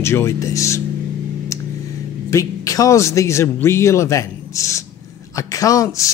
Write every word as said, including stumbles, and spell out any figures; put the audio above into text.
Enjoyed this. Because these are real events, I can't